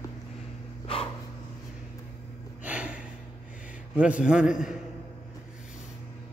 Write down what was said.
Well, that's 100.